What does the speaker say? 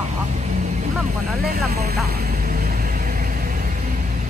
Cái mầm của nó lên là màu đỏ.